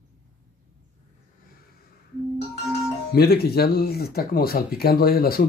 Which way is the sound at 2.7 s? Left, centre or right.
Left.